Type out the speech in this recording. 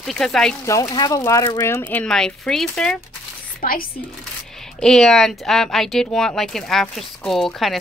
Because I don't have a lot of room in my freezer. Spicy. And I did want like an after school kind of